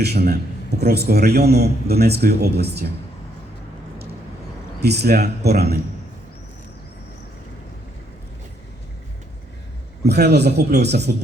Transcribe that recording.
Гришине Покровського району Донецької області після поранень. Михайло захоплювався футболом.